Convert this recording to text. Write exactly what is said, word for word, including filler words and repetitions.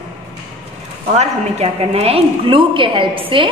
और हमें क्या करना है, ग्लू के हेल्प से।